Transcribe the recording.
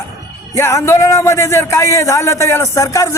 या आंदोलनामध्ये जर काही हे झालं तर याला सरकार.